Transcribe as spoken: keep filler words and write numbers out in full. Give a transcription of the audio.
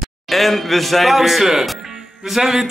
En we zijn Pauze. weer... We zijn weer.